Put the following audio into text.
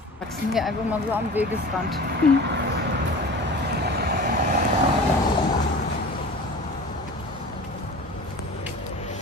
Wachsen hier einfach mal so am Wegesrand.